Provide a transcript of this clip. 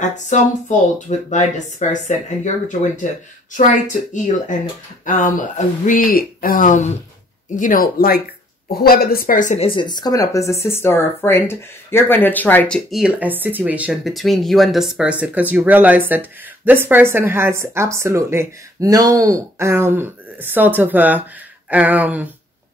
At some fault by this person, and you're going to try to heal and you know, like whoever this person is, it's coming up as a sister or a friend. You're going to try to heal a situation between you and this person because you realize that this person has absolutely no sort of a